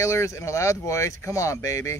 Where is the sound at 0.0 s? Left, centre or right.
Left.